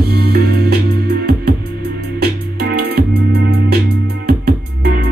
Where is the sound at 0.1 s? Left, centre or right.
Right.